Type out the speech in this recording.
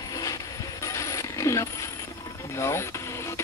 No. No.